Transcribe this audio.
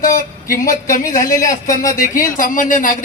किंमत कमी झालेली असताना देखील सामान्य नागरिक.